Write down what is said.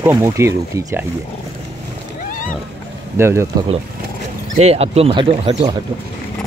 को मोटी रोटी चाहिए। हाँ लो लो पकड़ो। ए अब तुम हटो हटो हटो।